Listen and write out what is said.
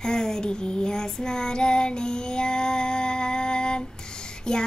ಹರಿಯ ಸ್ಮರಣೆಯ.